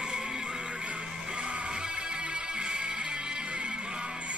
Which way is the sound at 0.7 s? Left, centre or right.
Right.